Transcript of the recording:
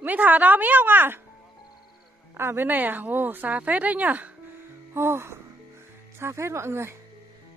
Mình thả đó mấy ông à? À bên này à? Ồ, xa phết đấy nhỉ. Ồ, xa phết mọi người.